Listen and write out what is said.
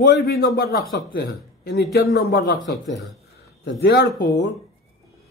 कोई भी नंबर रख सकते हैं, यानी 10 नंबर रख सकते हैं। तो देयरफॉर।